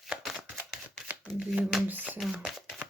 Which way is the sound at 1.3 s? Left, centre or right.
Right.